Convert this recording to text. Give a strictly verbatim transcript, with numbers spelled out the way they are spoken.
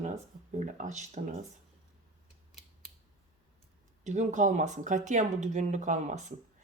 Bak böyle açtınız. Düğün kalmasın. Katiyen bu düğünlü kalmasın.